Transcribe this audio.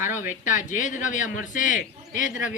વેચતા જે દ્રવ્ય મળશે તે દ્રવ્ય.